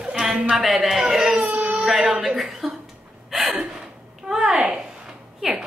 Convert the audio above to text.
And my baby is right on the ground. What? Here.